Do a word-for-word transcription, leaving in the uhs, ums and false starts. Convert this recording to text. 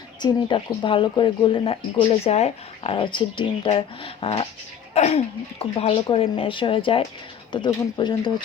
চিনিটা খুব ভালো করে গলে না গলে যায় আর হচ্ছে ডিমটা খুব ভালো করে ম্যাশ হয়ে যায়, ততক্ষণ পর্যন্ত।